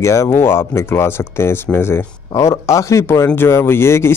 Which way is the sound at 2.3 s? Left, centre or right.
Left.